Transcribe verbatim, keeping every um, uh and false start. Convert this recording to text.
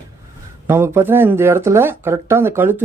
நமக்கு பார்த்தீங்கன்னா இந்த இடத்துல கரெக்டாக அந்த கழுத்து.